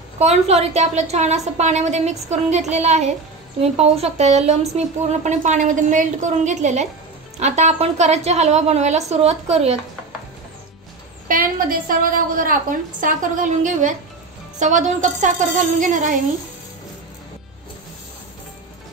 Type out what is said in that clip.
Cornflower इथे आपलं छान असं पाण्यामध्ये मिक्स करून घेतलेलं आहे. तुम्ही पाहू शकता या लम्स मी पूर्णपणे पाण्यामध्ये मेल्ट करून घेतलेले आहेत. आता आपण कराची हलवा बनवायला सुरुवात करूयात. पॅनमध्ये सर्वात अगोदर आपण साखर घालून घेऊयात. 2.25 कप साखर घालून घेणार आहे मी.